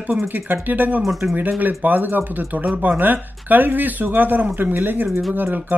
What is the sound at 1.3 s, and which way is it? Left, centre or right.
Speech, right.